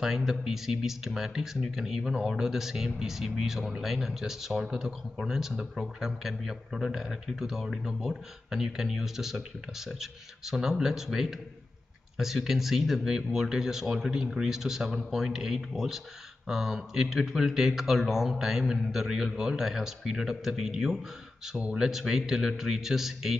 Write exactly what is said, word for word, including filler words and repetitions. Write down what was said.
Find the P C B schematics, and you can even order the same P C Bs online and just solder the components, and the program can be uploaded directly to the Arduino board, and you can use the circuit as such. So now let's wait. As you can see, the voltage has already increased to seven point eight volts. Um, it, it will take a long time in the real world. I have speeded up the video, so let's wait till it reaches eight.